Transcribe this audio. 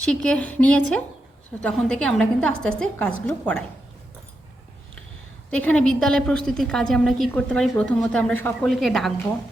শিখে নিয়েছে, তখন থেকে আমরা কিন্তু আস্তে আস্তে কাজগুলো করাই। তো এখানে বিদ্যালয় প্রস্তুতির কাজে আমরা কি করতে পারি? প্রথমত আমরা সকলকে ডাকবো।